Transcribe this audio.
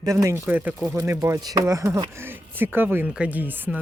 Давненько я такого не бачила. Цікавинка дійсно.